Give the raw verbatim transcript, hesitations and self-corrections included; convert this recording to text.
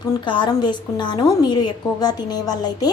Spoon కారం వేసుకున్నాను. మీరు ఎక్కువగా తినే వాళ్ళైతే.